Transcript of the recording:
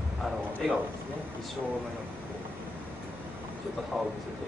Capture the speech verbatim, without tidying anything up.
あの笑顔ですね。微笑のようにこうちょっと歯を見せて。